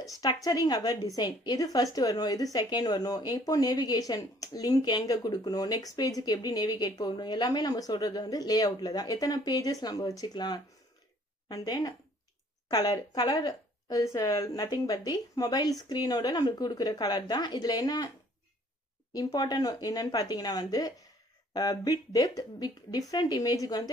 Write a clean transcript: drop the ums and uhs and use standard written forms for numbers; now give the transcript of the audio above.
Structuring அவர் design, எது first வரணும், எது செகண்ட் வரணும், எப்போ நேவிகேஷன் லிங்க் எங்கே கொடுக்கணும், நெக்ஸ்ட் பேஜுக்கு எப்படி நேவிகேட் போகணும், எல்லாமே நம்ம சொல்கிறது வந்து லே அவுட்டில் தான். எத்தனை பேஜஸ் நம்ம வச்சுக்கலாம். And then colour is nothing but the mobile ஸ்க்ரீனோட நம்மளுக்கு கொடுக்குற கலர் தான். இதில் என்ன இம்பார்ட்டன்ட் என்னன்னு பார்த்தீங்கன்னா வந்து bit depth, big different இமேஜுக்கு வந்து.